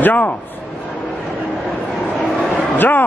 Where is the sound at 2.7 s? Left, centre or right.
Left.